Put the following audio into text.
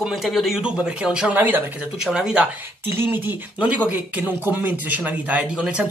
Commenti ai video di YouTube perché non c'è una vita, perché se tu c'hai una vita ti limiti, non dico che non commenti se c'è una vita, dico nel senso.